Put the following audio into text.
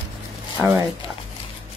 Alright.